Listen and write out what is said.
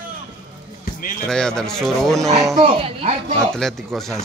Estrella del Sur 1, Atlético San